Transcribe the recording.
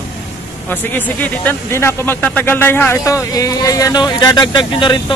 O sige, sige, di na ako magtatagal na ha. Ito, idadagdag nyo na rin to.